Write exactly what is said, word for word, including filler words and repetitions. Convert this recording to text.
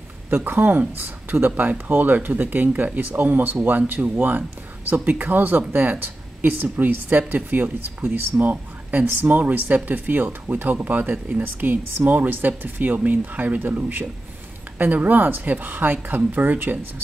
The cones to the bipolar to the ganglia is almost one to one. So because of that, its receptive field is pretty small. And small receptive field, we talk about that in the skin. Small receptive field means high resolution. And the rods have high convergence.